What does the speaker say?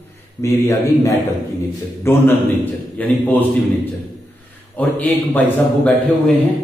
मेरी आ गई मेटल की nature, donor nature यानी पॉजिटिव नेचर। और एक भाई साहब वो बैठे हुए हैं।